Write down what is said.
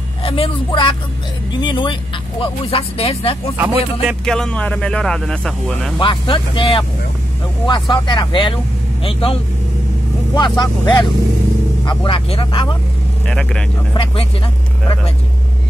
É menos buraco, diminui os acidentes, né? Com certeza, Há muito tempo que ela não era melhorada nessa rua, né? Bastante tempo. O asfalto era velho, então com o asfalto velho, a buraqueira tava... Era grande, né? Frequente, né? Verdade. Frequente.